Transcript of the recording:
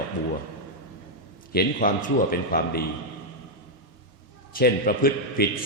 บัว เห็นความชั่วเป็นความดี เช่นประพฤติผิด